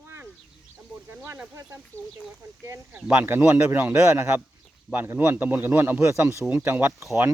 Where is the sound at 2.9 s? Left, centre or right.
Centre.